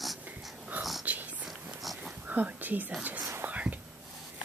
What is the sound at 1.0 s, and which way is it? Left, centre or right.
Whispering, right.